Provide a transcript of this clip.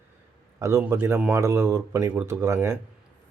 அதுவும் பார்த்திங்கன்னா மாடலில் ஒர்க் பண்ணி கொடுத்துருக்குறாங்க.